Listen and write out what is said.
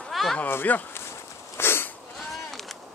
Kahvia.